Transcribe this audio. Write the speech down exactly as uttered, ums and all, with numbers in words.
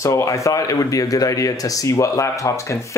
So I thought it would be a good idea to see what laptops can fit.